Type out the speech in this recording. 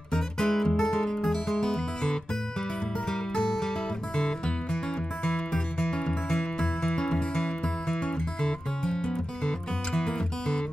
(no speech)